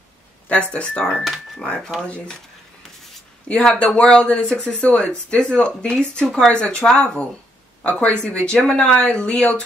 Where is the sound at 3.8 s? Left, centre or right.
Left.